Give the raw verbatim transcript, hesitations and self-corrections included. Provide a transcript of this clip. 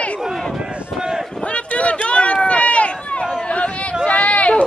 Put him through the door and save! Let's go, Shay!